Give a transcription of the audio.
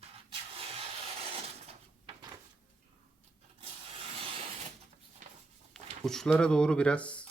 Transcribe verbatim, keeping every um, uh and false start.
Uçlara doğru biraz.